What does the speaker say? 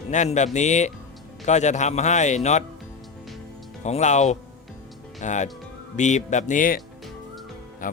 แน่นแบบนี้ ก็จะทำให้น็อต ของเรา บีบแบบนี้